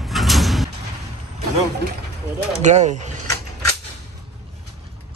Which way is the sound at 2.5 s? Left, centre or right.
Centre.